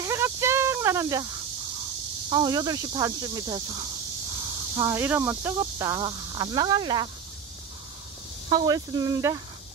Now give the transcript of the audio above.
해가 쨍 나는데 8시 반쯤이 돼서 아, 이러면 뜨겁다, 안 나갈래 하고 있었는데.